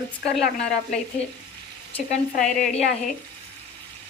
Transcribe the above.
रुचकर लागणार आपल्या इथे chicken fry ready आहे.